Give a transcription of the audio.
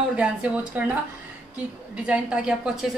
और ध्यान से वॉच करना कि डिज़ाइन, ताकि आपको अच्छे से।